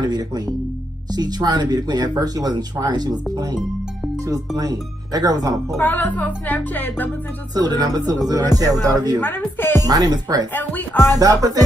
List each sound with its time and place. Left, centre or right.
0.0 s speech: right
4.6 s speech: right
5.8 s music: left
7.5 s speech: right
9.2 s music: left
9.8 s speech: right
10.5 s music: left
11.1 s speech: right